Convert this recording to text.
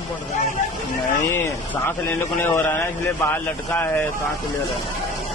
नहीं, सांस लेने को नहीं हो रहा है ना, इसलिए बाहर लटका है, सांस ले रहा है।